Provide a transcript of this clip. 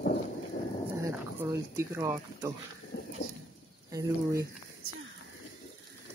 Eccolo il tigrotto, è lui.